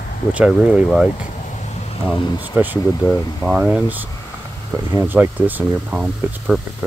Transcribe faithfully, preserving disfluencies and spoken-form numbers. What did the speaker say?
which I really like, um, especially with the bar ends. Put your hands like this and your palm fits perfect.